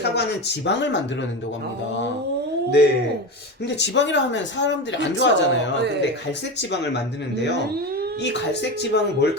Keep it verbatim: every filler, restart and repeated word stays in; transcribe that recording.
사과는 지방을 만들어낸다고 합니다. 오. 네. 근데 지방이라 하면 사람들이 안 그쵸. 좋아하잖아요. 네. 근데 갈색 지방을 만드는데요. 음. 이 갈색 지방은 뭘까요?